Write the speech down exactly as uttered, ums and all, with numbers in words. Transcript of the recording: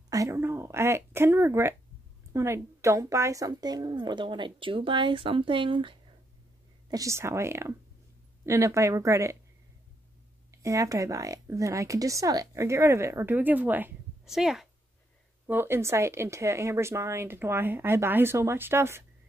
I don't know. I tend to regret when I don't buy something more than when I do buy something. That's just how I am. And if I regret it, and after I buy it, then I can just sell it or get rid of it or do a giveaway. So yeah, a little insight into Amber's mind and why I buy so much stuff.